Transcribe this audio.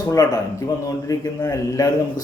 ഫുള്ളാട്ടോ. എനിക്ക് വന്നുകൊണ്ടിരിക്കുന്ന എല്ലാവരും നമുക്ക്.